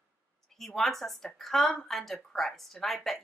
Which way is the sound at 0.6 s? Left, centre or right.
Centre.